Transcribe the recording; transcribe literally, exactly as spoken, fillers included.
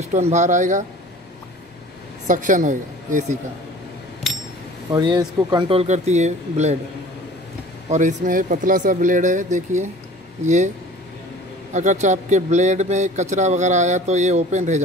Stone बाहर आएगा, suction होएगा एसी का। और ये इसको कंट्रोल करती है ब्लेड। और इसमें पतला सा ब्लेड है, देखिए ये अगर आपके ब्लेड में कचरा वगैरह आया तो ये ओपन रह जाएगा।